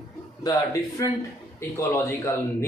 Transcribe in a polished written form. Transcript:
The different ecological.